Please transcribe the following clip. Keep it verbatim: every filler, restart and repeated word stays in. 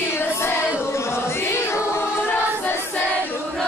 Веселу годину, розвеселю.